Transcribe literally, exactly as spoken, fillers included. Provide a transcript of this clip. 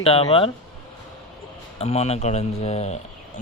আবার মনে করেন যে।